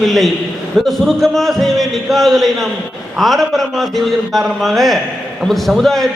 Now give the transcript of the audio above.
இல்லை. மிக சுருக்கமாக செய்ய வேண்டிய நிக்காஹ்களை நாம் ஆடம்பரமாக செய்வதன் காரணமாக நமது சமுதாயத்தில்.